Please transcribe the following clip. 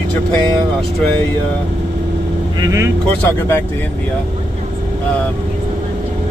Japan, Australia. Mm-hmm. Of course, I'll go back to India.